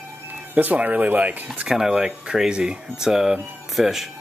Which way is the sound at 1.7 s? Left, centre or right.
Centre.